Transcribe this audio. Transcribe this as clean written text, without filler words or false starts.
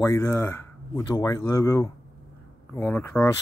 White, with the white logo going across.